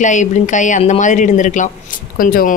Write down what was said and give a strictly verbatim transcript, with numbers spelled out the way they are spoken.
இப்படிங்காய் அந்த மாதிரி இருந்திருக்கலாம் கொஞ்சம்.